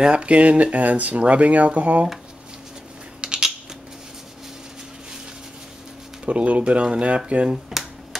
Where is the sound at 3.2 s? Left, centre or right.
Right.